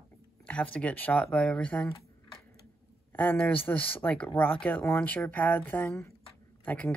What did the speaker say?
have to get shot by everything. And there's this, like, rocket launcher pad thing that can